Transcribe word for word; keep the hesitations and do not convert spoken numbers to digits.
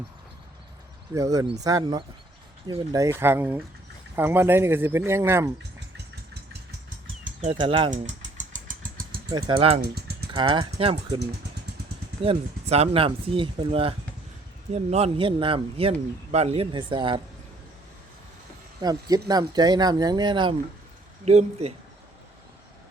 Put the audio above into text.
เดี๋ยวเอิ้นซานเนาะ มีบันไดข้างข้างบันไดนี่ก็สิเป็นแอ่งน้ำ ไว้ถ้าล้าง ไว้ถ้าล้างขายามขึ้น เรือนสามน้ำสี่เพิ่นว่า เรือนนอนเรือนน้ำเรือนบ้านเรือนให้สะอาด น้ำจิตน้ำใจน้ำหยังแหน่น้ำ ดื่มติ